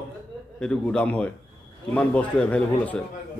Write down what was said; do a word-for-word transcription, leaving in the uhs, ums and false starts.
এইটো গুদাম হয়, কিমান বস্তু এভেইলেবল আছে।